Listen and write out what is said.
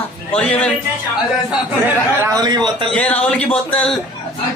और ये मेरे राहुल की बोतल, ये राहुल की बोतल।